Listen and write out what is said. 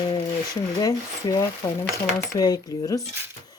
Şimdi de suya, kaynamış olan suya ekliyoruz.